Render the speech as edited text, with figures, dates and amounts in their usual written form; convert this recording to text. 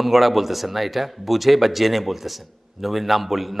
গড়া বলতেছেন না, এটা বুঝে বা জেনে বলতেছেন। নবীর নাম।